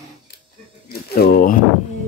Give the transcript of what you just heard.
Gitu.